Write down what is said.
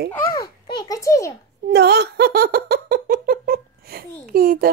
Ah, con el cuchillo. No. Sí. Quita.